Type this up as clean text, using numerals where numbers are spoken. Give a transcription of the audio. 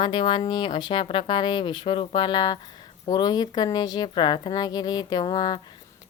महादेवांनी अशा प्रकारे विश्वरूपाला पुरोहित करण्याची प्रार्थना केली तेव्हा.